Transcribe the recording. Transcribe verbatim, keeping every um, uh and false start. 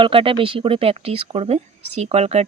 কলকাটা বেশি করে প্র্যাকটিস করবে, সি কলকাটা।